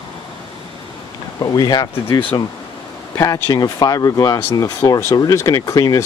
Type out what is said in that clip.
But we have to do some patching of fiberglass in the floor, so we're just going to clean this